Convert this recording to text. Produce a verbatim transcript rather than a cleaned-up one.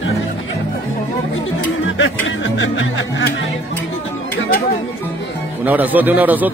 Un abrazote, un abrazote.